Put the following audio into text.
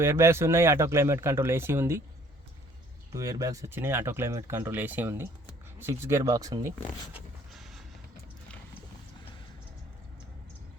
Air bags ఉన్నాయి, auto climate control AC ఉంది. 2 air bags వచ్చినాయి, auto climate control AC ఉంది, 6 గేర్ బాక్స్ ఉంది.